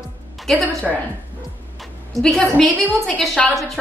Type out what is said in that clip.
Get the Patron. Because maybe we'll take a shot of Patron.